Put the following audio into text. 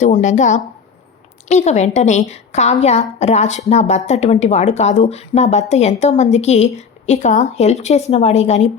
ఉండగా ఇక వెంటనే కావ్య, రాజ్ నా భర్త అటువంటి వాడు కాదు, నా భర్త ఎంతోమందికి ఇక హెల్ప్ చేసిన వాడే కానీ.